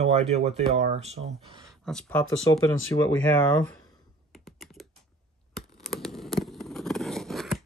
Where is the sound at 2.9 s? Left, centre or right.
Centre.